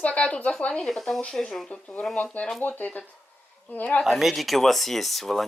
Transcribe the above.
Пока тут захламили, потому что я живу, тут ремонтные работы, этот генератор. А медики у вас есть, волонтеры?